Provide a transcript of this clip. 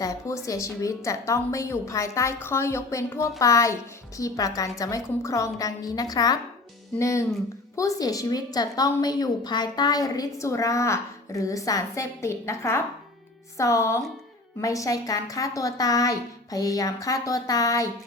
แต่ผู้เสียชีวิตจะต้องไม่อยู่ภายใต้ข้อยกเว้นทั่วไป ที่ประกันจะไม่คุ้มครองดังนี้นะครับ 1. ผู้เสียชีวิตจะต้องไม่อยู่ภายใต้ฤทธิ์สุรา หรือสารเสพติดนะครับ 2. ไม่ใช่การฆ่าตัวตาย พยายามฆ่าตัวตาย